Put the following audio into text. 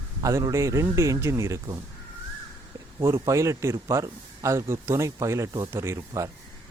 அதனுடைய 2 என்ஜின் இருக்கும். ஒரு பைலட் இருப்பார், அதற்கு துணை பைலட் ஒருத்தர் இருப்பார்.